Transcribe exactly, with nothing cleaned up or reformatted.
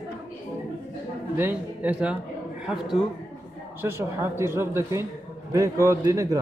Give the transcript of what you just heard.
دەین ئێستا حەفت و شەش و حەفتی ڕەبت دەکەین بەیەکەوە دێنە.